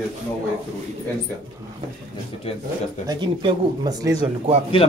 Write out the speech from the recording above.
There's no way through. It ends there. Yes, it ends just there. Lakini pia huku maslaves walikuwa. Kila.